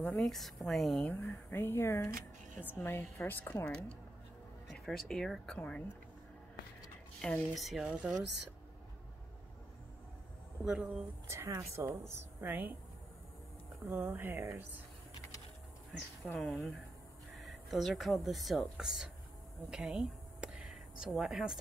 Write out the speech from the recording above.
Let me explain. Right here is my first corn, my first ear of corn. And you see all those little tassels, right? Little hairs. My phone. Those are called the silks, okay? So what has to